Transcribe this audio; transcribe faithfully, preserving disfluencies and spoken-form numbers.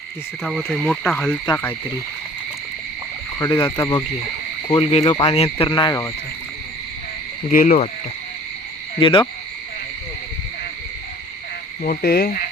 दिसत हवं थंय मोठा हलता काहीतरी. खडे जाता बघूया. खोल गेलो पाणी तर नाही गावाचा. गेलो वाटतं. गेलो मोठे.